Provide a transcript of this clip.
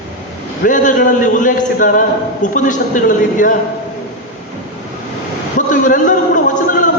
ವೇದಗಳಲ್ಲಿ ಉಲ್ಲೇಖಿಸಿದ್ದಾರಾ? ಉಪನಿಷತ್ತುಗಳಲ್ಲಿ ಇದೆಯಾ? ಮತ್ತು ಇವರೆಲ್ಲರೂ ಕೂಡ ವಚನಗಳ.